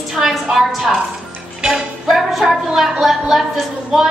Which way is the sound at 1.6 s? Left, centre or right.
Centre.